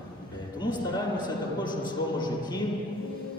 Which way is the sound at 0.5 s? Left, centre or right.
Centre.